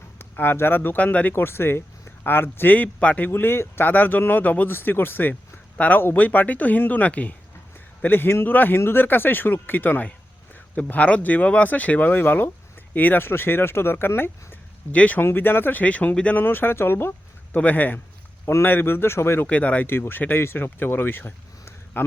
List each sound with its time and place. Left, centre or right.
0.2 s speech: left
1.0 s speech: left
1.3 s speech: left
5.3 s a sound: left
6.1 s speech: left
8.0 s speech: left
14.9 s speech: left
15.2 s speech: left
16.3 s speech: left
17.5 s speech: left
19.5 s speech: left
19.9 s speech: left